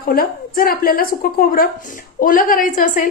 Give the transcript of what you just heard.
दाखवलं. जर आपल्याला सुकं खोबरं ओलं करायचं असेल.